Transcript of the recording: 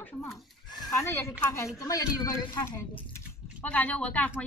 什么？反正也是看孩子，怎么也得有个人看孩子。我感觉我干活。